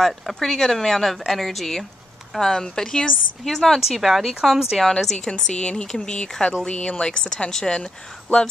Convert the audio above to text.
A pretty good amount of energy. But he's not too bad. He calms down, as you can see, and he can be cuddly and likes attention. Loves